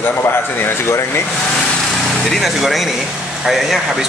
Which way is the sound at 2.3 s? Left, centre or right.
Centre.